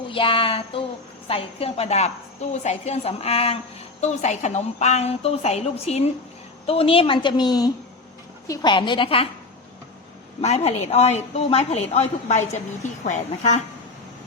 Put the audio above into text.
ตู้ยา ตู้ใส่เครื่องประดับ ตู้ใส่เครื่องสำอาง ตู้ใส่ขนมปัง ตู้ใส่ลูกชิ้น ตู้นี้มันจะมี ที่แขวนด้วยนะคะ ไม้ผเลตอ้อย ตู้ไม้ผเลตอ้อยทุกใบจะมีที่แขวนนะคะ